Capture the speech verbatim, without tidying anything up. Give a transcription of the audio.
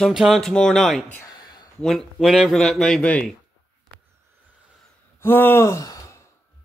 Sometime tomorrow night, when, whenever that may be. Oh.